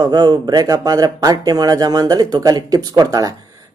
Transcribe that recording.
Breakup ಆದ್ರೆ party ಮಾಡೋ ಜಮಾನದಲ್ಲಿ Tukali tips ಕೊಡ್ತಾಳೆ.